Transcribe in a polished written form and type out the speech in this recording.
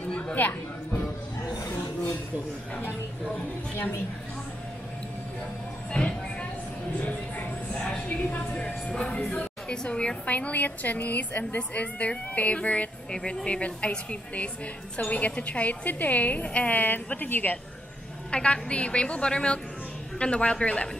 Yeah. Yummy. Yummy. Okay, so we are finally at Jeni's, and this is their favorite, favorite, favorite ice cream place. So we get to try it today. And what did you get? I got the rainbow buttermilk and the wild berry lavender.